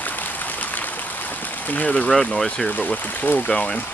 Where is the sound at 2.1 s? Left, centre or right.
Centre.